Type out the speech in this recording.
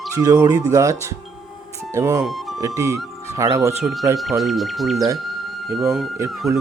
চিরহরিৎ গাছ এবং এটি সারা বছর প্রায় ফুল দেয় এবং এর ফুল।